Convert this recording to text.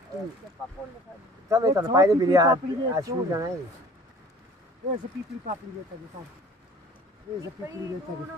तब तो पाई भी आज स्कूल जाना है। ये पीपली पापड़ी लेता है, ये पीपली लेता है।